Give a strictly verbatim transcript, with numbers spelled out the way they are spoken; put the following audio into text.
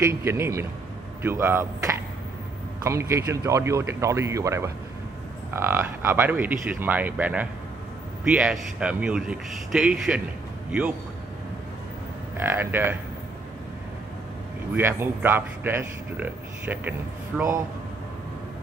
Changed the name, you know, to uh, C A T, Communications Audio Technology or whatever. Uh, uh, by the way, this is my banner, P S uh, Music Station. Yup. And uh, we have moved upstairs to the second floor.